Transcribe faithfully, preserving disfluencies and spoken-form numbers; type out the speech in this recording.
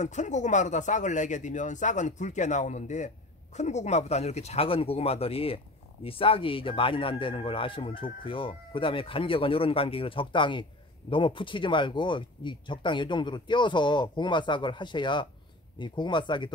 큰 고구마로 다 싹을 내게 되면 싹은 굵게 나오는데, 큰 고구마보다는 이렇게 작은 고구마들이 이 싹이 이제 많이 난다는 걸 아시면 좋고요. 그 다음에 간격은 이런 간격으로 적당히 너무 붙이지 말고 이 적당히 이 정도로 떼어서 고구마 싹을 하셔야 이 고구마 싹이 또